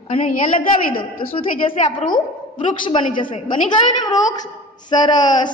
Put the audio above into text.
અને અહીંયા લગાવી દો તો શું થઈ જશે? આપણું વૃક્ષ બની જશે. બની ગયું ને વૃક્ષ? સરસ.